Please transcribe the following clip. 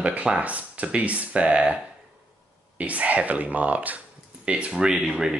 The clasp, to be fair, is heavily marked. It's really, really